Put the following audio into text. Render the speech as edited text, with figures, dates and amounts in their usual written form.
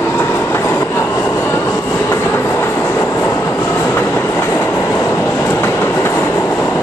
(no speech)